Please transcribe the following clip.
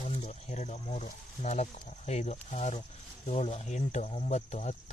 1, 2, 3, 4, 5, 6, 7, 8, 9, 10.